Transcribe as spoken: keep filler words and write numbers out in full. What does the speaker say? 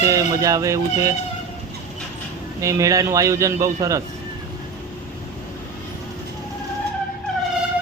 છે, મજા આવે એવું છે ને મેળાનું આયોજન બહુ સરસ.